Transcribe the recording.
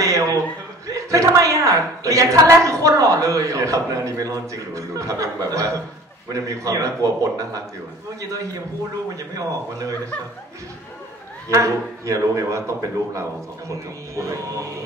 ลเฮ้ยทำไมอ่ะ reaction แรกคือโคตรหล่อเลย เฮียทำหน้านี้ไม่รอดจริงหนูทำยังแบบว่า มันยังมีความน่ากลัวปนน่ารักอยู่อะ เมื่อกี้ตอนเฮียพูดรูปมันยังไม่ออกมาเลยนะครับ เฮียรู้ไงว่าต้องเป็นรูปเราสองคนกับพูดเลย